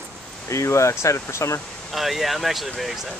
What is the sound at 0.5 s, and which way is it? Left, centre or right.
Speech, left.